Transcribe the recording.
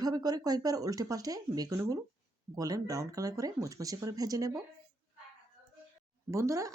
এভাবে করে কয়েকবার উল্টে পাল্টে বেগুনগুলো golden brown colour করে মুচমুচে করে ভেজে নেব। বন্ধুরা,